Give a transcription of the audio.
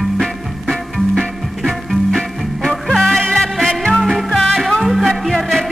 Ojalá que nunca, nunca te arrepientas.